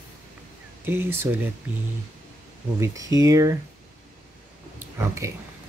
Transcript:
Okay, so let me move it here. Okay.